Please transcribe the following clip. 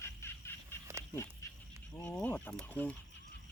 นี่ โอ้ ตำบักหุ่ง